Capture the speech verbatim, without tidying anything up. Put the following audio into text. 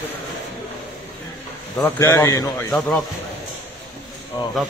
دراك. برضه. ده إيه نوع إيه؟ ده دراك. آه. ده.